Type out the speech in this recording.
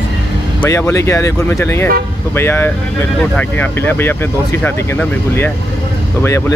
भैया बोले कि यार एक और में चलेंगे, तो भैया मेरे को उठा के यहाँ पे लिया। भैया अपने दोस्त की शादी के अंदर मेरे को लिया है, तो भैया बोले।